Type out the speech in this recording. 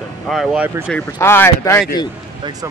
All right, well, I appreciate your perspective. All right, thank you. Thanks so